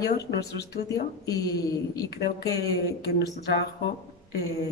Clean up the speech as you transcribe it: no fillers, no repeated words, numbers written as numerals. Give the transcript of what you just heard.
York, nuestro estudio, y creo que nuestro trabajo.